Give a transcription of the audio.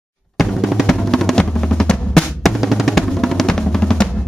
(no speech)